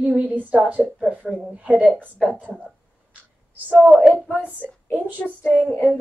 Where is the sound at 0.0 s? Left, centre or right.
Right.